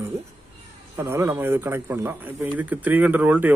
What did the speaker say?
அதனால் நம்ம இதை கனெக்ட் பண்ணலாம். இப்போ இதுக்கு 300 வோல்ட்.